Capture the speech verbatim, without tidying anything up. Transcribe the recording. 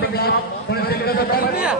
पौने तीन का।